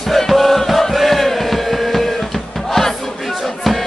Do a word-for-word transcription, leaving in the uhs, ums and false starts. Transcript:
Ще бъда верен, аз обичам.